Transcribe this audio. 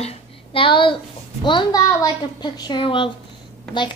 That was one that like a picture of like.